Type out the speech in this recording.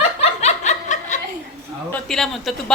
तो तिला म्हणतो तू.